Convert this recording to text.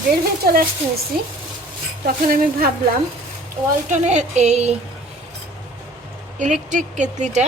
বের হয়ে চলে আসতে নিছি, তখন আমি ভাবলাম ওয়ালটনের এই ইলেকট্রিক কেতলিটা